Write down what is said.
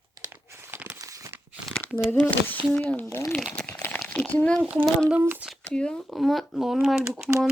Neden ışığı yandı ama. İçinden kumandamız çıkıyor ama normal bir kumanda.